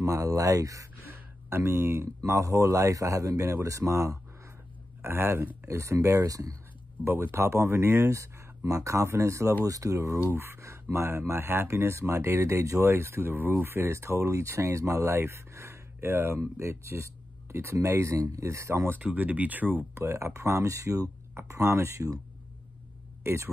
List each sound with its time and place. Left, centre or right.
0.0 s speech: right
1.0 s speech: right
5.0 s speech: right
5.7 s speech: right
7.1 s speech: right
18.9 s speech: right
19.9 s speech: right
23.2 s speech: right